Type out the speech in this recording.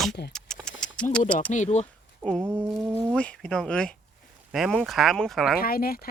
แต่มึงดูดอกนี่ดู โอ้ยพี่น้องเอ้ยไหนมึงขามึงข้างหลัง ทายแน่